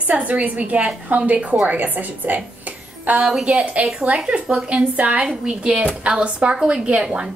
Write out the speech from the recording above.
Accessories we get, home decor, I guess I should say. We get a collector's book inside. We get Ella Sparkle. We get one